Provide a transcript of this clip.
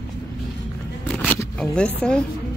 Alyssa.